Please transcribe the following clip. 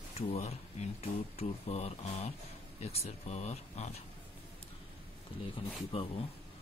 Two R into টুর পাওয়ার আর, এক্সের পাওয়ার আর। তাহলে এখানে কি পাবো?